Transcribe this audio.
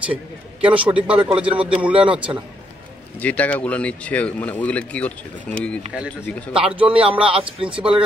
কেন সঠিকভাবে কলেজের মধ্যে মূল্যায়ন হচ্ছে না? যে টাকাগুলো নিচ্ছে, মানে ওইগুলো কি করছে, কোনো জিজ্ঞাসা? তার জন্য আমরা আজ প্রিন্সিপালের।